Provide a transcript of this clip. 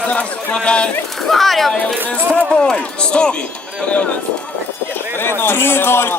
Зараз складають. Харя. Стоп, бой! Стоп! 3-1. 3-0. 3-0.